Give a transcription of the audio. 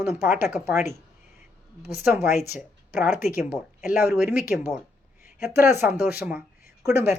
പാട്ടൊക്കെ പാടി പുസ്തകം വായിച്ച് പ്രാർത്ഥിക്കുമ്പോൾ, എല്ലാവരും ഒരുമിക്കുമ്പോൾ എത്ര സന്തോഷമാണ്. കുടുംബം.